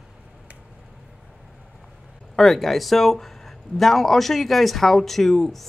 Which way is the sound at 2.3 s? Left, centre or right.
Centre.